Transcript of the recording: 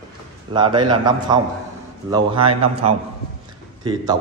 Là đây là 5 phòng, lầu 2 5 phòng. Thì tổng.